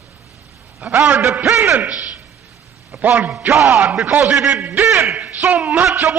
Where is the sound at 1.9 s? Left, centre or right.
Centre.